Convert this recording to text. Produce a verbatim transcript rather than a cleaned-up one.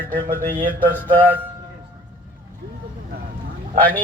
पेठेमध्ये येत असतात आणि.